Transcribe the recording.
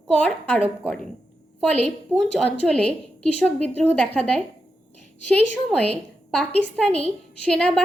কর আরোপ করেন। ফলে পুঞ্চ অঞ্চলে কৃষক বিদ্রোহ দেখা দেয়। সেই সময়ে পাকিস্তানি সেনাবাহিনী।